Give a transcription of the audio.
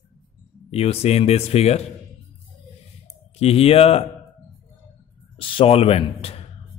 You see in this figure कि here solvent.